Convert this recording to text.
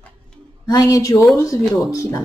Rainha de Ouros virou aqui na